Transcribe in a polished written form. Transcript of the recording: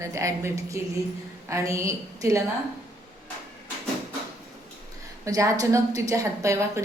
Admit केली आणि तिला ना म्हणजे अचानक तिचे हातपाय वाकडे.